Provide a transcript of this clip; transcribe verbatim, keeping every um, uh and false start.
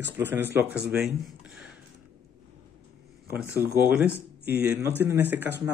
Explosiones Locas Bane con estos gogles, y no tiene en este caso una